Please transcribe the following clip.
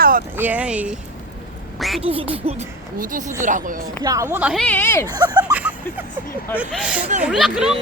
예. 후드 후드 후드. 우드 후드라고요. 야, 아무나 해. 몰라 그런.